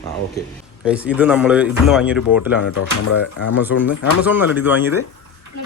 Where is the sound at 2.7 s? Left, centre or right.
Left.